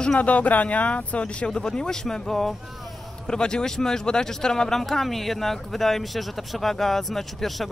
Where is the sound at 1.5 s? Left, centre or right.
Centre.